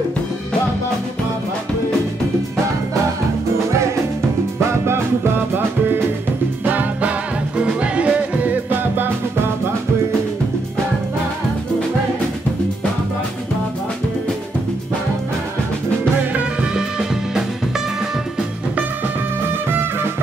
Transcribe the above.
Baba ku baba kwe. Baba ku baba kwe. Baba ku baba kwe. Baba ku baba kwe.